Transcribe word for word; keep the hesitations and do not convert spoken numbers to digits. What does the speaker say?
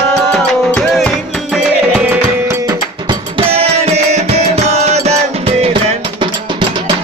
ඔබ ඉන්නේ නෑ නේද මා දන්නේ දැන්.